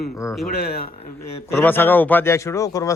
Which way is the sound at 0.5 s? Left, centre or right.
Left.